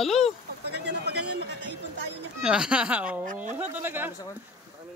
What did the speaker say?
Hello. Pag ganyan na pag ganyan, makakaipon tayo niya. Oo, talaga.